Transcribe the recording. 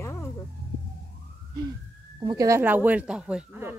¿Cómo que das la vuelta, fue?